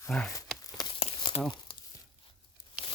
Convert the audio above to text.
เอา